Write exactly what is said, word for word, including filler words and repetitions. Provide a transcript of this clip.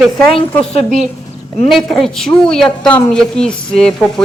Тихенько собі, не кричу, як там якісь е, популярні.